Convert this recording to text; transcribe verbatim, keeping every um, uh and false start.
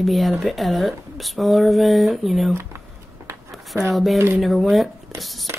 Maybe at a bit, at a smaller event, you know, for Alabama, you never went. This is